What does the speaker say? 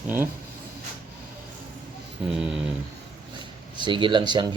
Sige lang siyang.